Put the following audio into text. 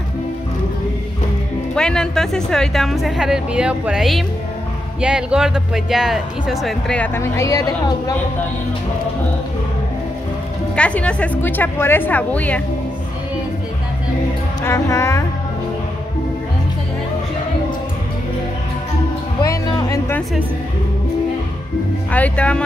Bueno, entonces ahorita vamos a dejar el video por ahí. Ya el gordo pues ya hizo su entrega también. Ahí ya dejado el globo. Casi no se escucha por esa bulla. Sí, está. Ajá. Bueno, entonces ahorita vamos.